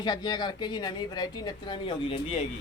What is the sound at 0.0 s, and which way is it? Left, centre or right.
A woman's voice, centre.